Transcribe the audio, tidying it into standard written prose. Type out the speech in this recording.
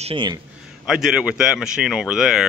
Machine. I did it with that machine over there.